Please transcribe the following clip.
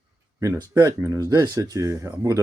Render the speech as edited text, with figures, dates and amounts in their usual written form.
Мінус 5, мінус 10, або.